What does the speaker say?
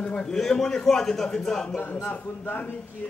И ему не хватит официантов. На фундаменті.